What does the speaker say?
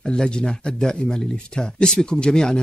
اللجنة الدائمة للإفتاء. باسمكم جميعا.